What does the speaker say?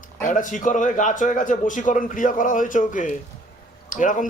একটা শিকড় হয়ে গাছ হয়ে গেছে, বশীকরণ ক্রিয়া করা হয়েছে ওকে। এরকম।